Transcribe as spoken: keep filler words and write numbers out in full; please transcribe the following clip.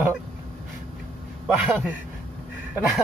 Bang. Kenapa?